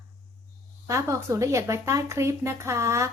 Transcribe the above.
ป้าบอกสูตรละเอียดไว้ใต้คลิปนะคะ